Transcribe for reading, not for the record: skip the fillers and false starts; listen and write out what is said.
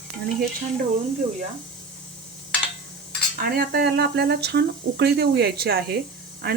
आणि हे छान ढवळून घेऊया. आणि आता याला आपल्याला छान उकळी देऊ यायची आहे. आणि